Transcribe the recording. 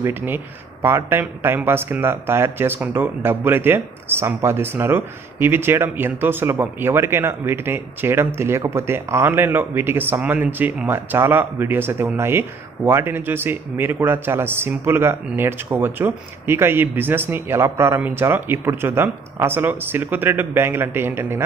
వీటిని part time time pass కింద తయారు చేసుకుంటూ డబ్బులైతే సంపాదిస్తున్నారు. ఇవి చేయడం ఎంతో సులభం. ఎవరికైనా వీటిని చేయడం తెలియకపోతే ఆన్లైన్లో వీటికి సంబంధించి చాలా వీడియోస్ అయితే ఉన్నాయి. వాటిని చూసి మీరు కూడా చాలా సింపుల్గా నేర్చుకోవచ్చు. ఇక ఈ బిజినెస్ని ఎలా ప్రారంభించాలో ఇప్పుడు చూద్దాం. అసలు silk thread bangle అంటే ఏంటంటే,